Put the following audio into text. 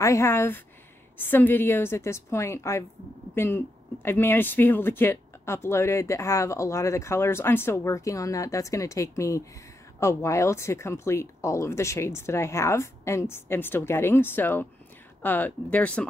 I have some videos at this point I've managed to be able to get uploaded that have a lot of the colors. I'm still working on that. That's going to take me a while to complete all of the shades that I have and am still getting. So there's some